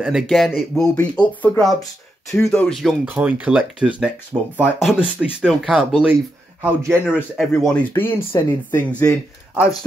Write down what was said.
And again, it will be up for grabs to those young coin collectors next month. I honestly still can't believe how generous everyone is being sending things in. I've